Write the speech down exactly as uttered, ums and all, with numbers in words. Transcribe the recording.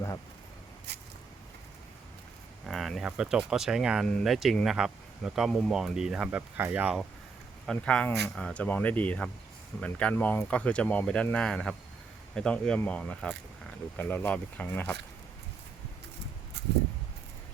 นะครับ อ่านี่ครับกระจกก็ใช้งานได้จริงนะครับ แล้วก็มุมมองดีนะครับ แบบขายาว ค่อนข้างจะมองได้ดีครับ เหมือนการมองก็คือจะมองไปด้านหน้านะครับ ไม่ต้องเอื้อมมองนะครับดูกันรอบๆอีกครั้งนะครับ